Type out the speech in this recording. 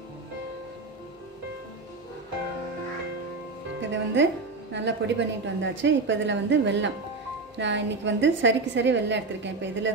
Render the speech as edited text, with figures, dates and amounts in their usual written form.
இதை வந்து நல்லா பொடி பண்ணிட்டு வந்தாச்சு. இப்போ இதில் வந்து வெல்லம், நான் இன்றைக்கி வந்து சரிக்கு சரி வெல்லம் எடுத்திருக்கேன். இப்போ இதில்